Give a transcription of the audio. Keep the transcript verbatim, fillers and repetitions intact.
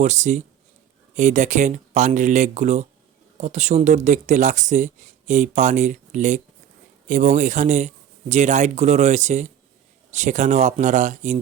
করছি। এই দেখেন পানির লেকগুলো কত সুন্দর দেখতে লাগছে এই পানির লেক, এবং এখানে যে রাইডগুলো রয়েছে সেখানেও আপনারা।